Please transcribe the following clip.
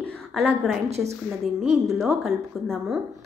అలా గ్రైండ్ చేసుకున్న దీన్ని ఇందులో కలుపుకుందాము.